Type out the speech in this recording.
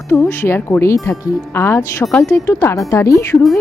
তো শেয়ার করেই থাকি। আজ সকালটা একটু তাড়াতাড়ি শুরু হয়ে।